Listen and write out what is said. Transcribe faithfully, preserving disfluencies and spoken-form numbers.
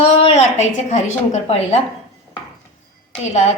लाटायचे खारी शंकरपाळीला. तेला.